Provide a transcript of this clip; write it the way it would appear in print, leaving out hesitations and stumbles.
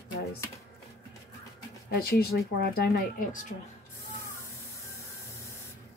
Those. That's usually where I donate extra.